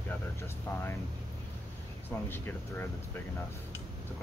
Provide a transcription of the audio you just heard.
Together just fine, as long as you get a thread that's big enough to